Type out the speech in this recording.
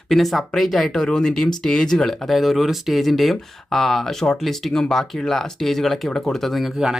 പിന്നെ സെപ്പറേറ്റ് ആയിട്ട് ഓരോന്നിന്റെയും സ്റ്റേജുകൾ, അതായത് ഓരോരോ സ്റ്റേജിന്റെയും ഷോർട്ട് ലിസ്റ്റിങ്ങും ബാക്കിയുള്ള സ്റ്റേജുകളൊക്കെ ഇവിടെ കൊടുത്തത് നിങ്ങൾക്ക് കാണാൻ.